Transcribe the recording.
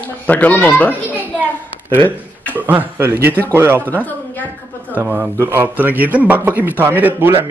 Takalım onu da. Gidelim. Evet. Hah, öyle getir koy altına. Kapatalım, gel kapatalım. Tamam dur, altına girdim. Bak bakayım bir tamir et Buğlem.